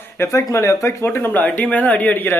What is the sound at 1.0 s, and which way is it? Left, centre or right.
Speech, left.